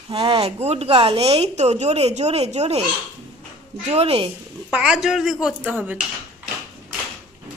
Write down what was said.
হ্যাঁ, good girl. এই তো, জোরে জোরে জোরে জোরে, পা জোর দিয়ে করতে হবে।